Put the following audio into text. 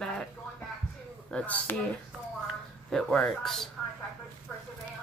Back. Let's see if it works.